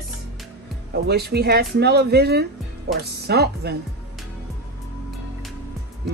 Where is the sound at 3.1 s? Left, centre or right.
Right.